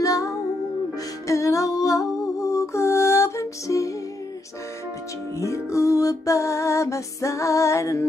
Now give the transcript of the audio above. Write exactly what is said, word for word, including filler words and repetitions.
Alone, and I woke up in tears, but you were by my side and.